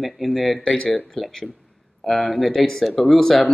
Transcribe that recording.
in their data collection, in their data set. But we also have